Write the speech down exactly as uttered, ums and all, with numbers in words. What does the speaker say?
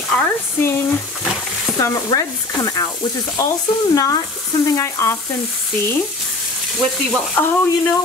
Are seeing some reds come out, which is also not something I often see with the, well, oh, you know